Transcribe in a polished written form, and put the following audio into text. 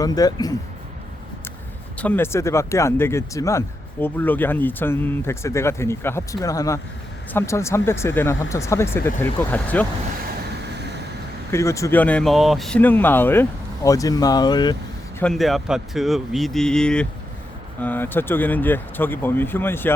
그런데 1000몇 세대밖에 안 되겠지만 5블록이 한 2100세대가 되니까 합치면 아마 3300세대나 3400세대 될 것 같죠. 그리고 주변에 뭐 신흥마을, 어진마을, 현대아파트, 위디일, 저쪽에는 이제 저기 보면 휴먼시아.